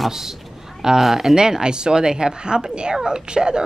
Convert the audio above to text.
And then I saw they have habanero cheddar.